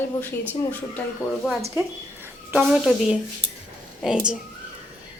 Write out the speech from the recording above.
বসিয়েছি, মুসুর ডাল করবো আজকে টমেটো দিয়ে। এই যে।